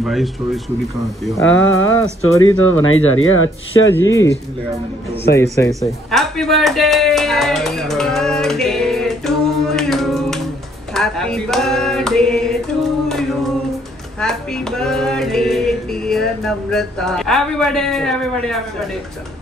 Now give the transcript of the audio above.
भाई story story कहाँ आती है? हाँ, स्टोरी तो बनाई जा रही है। अच्छा जी, सही सही सही। Happy birthday to you, happy birthday to you, happy birthday dear Namrata. Happy birthday, happy birthday, happy birthday.